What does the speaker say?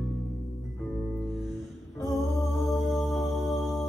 Oh.